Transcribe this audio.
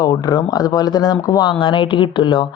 പൗഡറും അതുപോലെ തന്നെ നമുക്ക് വാങ്ങാനായിട്ട് കിട്ടുമല്ലോ.